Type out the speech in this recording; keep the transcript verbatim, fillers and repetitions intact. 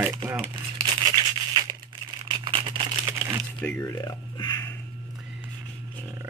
Alright, well, let's figure it out. All